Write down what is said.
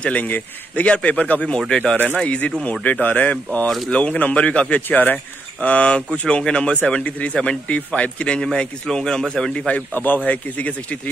चलेंगे। देखिए यार, पेपर काफ़ी मॉडरेट आ रहा है ना, easy to moderate आ रहा है और लोगों के नंबर भी काफ़ी अच्छे आ रहे हैं। कुछ लोगों के नंबर 73, 75 की रेंज में है, किसी लोगों के नंबर 75 अबव है, किसी के 63।